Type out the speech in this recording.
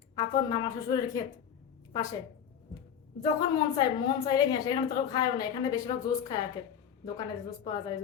আপন মামা শ্বশুরের ক্ষেত পাশে, যখন মন চায় মন চাইলে নিয়ে আসে। এখানে তো কেউ খায়ও না, এখানে বেশিরভাগ জুস খায় আর কি, দোকানে জুস পাওয়া যায়।